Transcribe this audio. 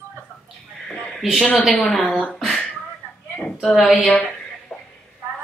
Y yo no tengo nada. Todavía.